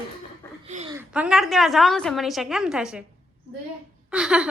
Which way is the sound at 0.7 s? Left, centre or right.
Right.